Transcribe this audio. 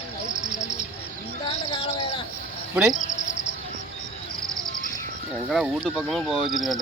இப்படி எங்கடா வீட்டு பக்கமே போக வச்சிருக்கேன்.